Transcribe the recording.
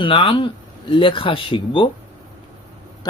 নাম লেখা শিখব।